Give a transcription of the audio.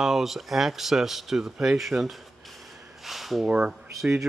Allows access to the patient for procedures.